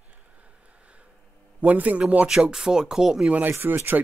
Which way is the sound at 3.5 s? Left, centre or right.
Right.